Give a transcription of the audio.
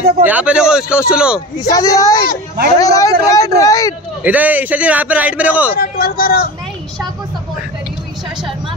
यहाँ पे देखो, इसको सुनो। ईशा जी right right right right. इधर ईशा जी यहाँ पे राइट में देखो। मैं ईशा को सपोर्ट कर रही हूँ, ईशा शर्मा।